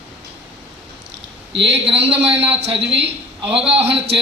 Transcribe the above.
ఏ గ్రంథమైనా చదివి అవగాహన.